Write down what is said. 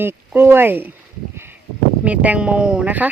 มีกล้วย มีแตงโมนะคะ